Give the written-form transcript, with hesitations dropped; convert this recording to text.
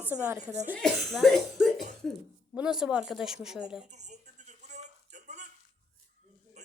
Nasıl bir arkadaş lan? Bu nasıl bir arkadaşmış öyle? Zombi midir bu ne lan? Gelme lan.